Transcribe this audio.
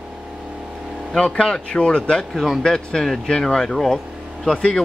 And I'll cut it short at that because I'm about to turn the generator off. So I figure